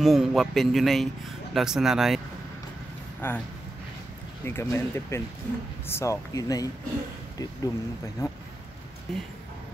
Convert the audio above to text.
ມົງວ່າເປັນຢູ່ໃນລັກສະນະໃດ. ນີ້ກໍແມ່ນຈະເປັນຊອກຢູ່ໃນດຶກດຸມລົງໄປເນາະ.